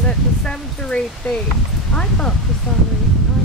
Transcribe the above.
The 7th or 8th day. I thought for some reason, I